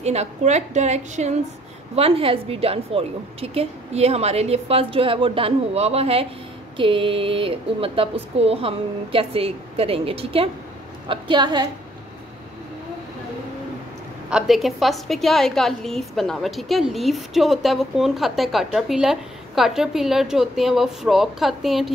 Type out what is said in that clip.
In a correct directions. One has be done for you. ठीक है, ये हमारे लिए फर्स्ट जो है वो डन हुआ हुआ है कि मतलब उसको हम कैसे करेंगे। ठीक है, अब क्या है, अब देखें फर्स्ट पे क्या आएगा, लीफ बना हुआ। ठीक है, लीफ जो होता है वो कौन खाता है, कैटरपिलर। कैटरपिलर जो होते हैं वो फ्रॉग खाते हैं।